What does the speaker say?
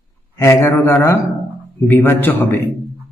11 দ্বারা বিভাজ্য হবে।